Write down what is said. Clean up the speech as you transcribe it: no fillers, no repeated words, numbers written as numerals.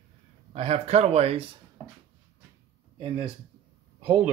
I have cutaways in this holder.